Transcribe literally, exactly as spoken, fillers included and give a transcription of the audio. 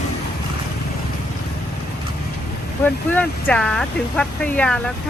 เพื่อนๆจ๋าถึงพัทยาแล้วค่ะ